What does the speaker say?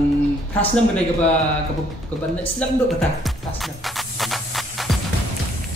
8 snem ka dei kaba leit slem duh kata, 8 snem.